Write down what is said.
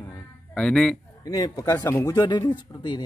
Nah, ini bekas sambung pucuk ini seperti ini.